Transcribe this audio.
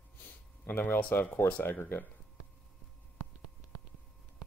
And then we also have coarse aggregate.